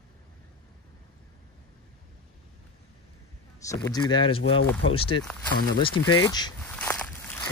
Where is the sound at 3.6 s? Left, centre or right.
Centre.